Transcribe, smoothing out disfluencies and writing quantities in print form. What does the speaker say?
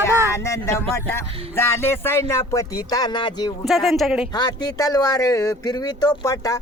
आनंद मोठा झाले सैनापती तानाजी. जा त्यांच्याकडे. हाती तलवार फिरवी तो पटा.